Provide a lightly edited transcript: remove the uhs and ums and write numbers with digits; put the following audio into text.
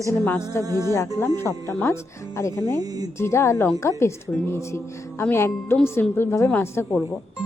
এখানে মাছটা ভেজে রাখলাম সবটা মাছ, আর এখানে জিরা আর লঙ্কা পেস্ট করে নিয়েছি। আমি একদম সিম্পলভাবে মাছটা করব।